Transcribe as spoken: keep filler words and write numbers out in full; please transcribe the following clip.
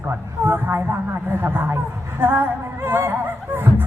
ก่อนเพื่อภายภาคหน้าจะได้สบายเฮ้ยไม่ต้องกลัวแล้ว